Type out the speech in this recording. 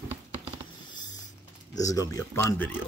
This is going to be a fun video.